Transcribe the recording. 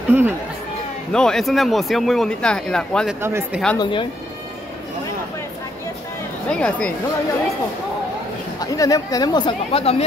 No, es una emoción muy bonita en la cual está festejando el día de hoy. Bueno, pues aquí está. Venga, sí, no la había visto. Ahí tenemos al papá también.